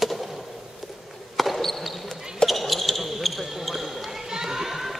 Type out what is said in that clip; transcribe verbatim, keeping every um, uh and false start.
絶対後半。